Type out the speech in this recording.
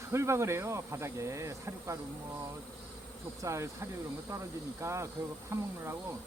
흙박을 해요. 바닥에 사료가루 뭐 좁쌀 사료 이런 거 떨어지니까 그거 파먹느라고.